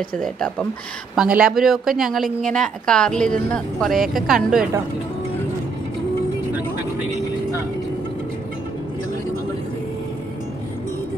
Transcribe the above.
വെച്ചത് കേട്ടോ. അപ്പം മംഗലാപുരമൊക്കെ ഞങ്ങളിങ്ങനെ കാറിലിരുന്ന് കുറേയൊക്കെ കണ്ടു കേട്ടോ.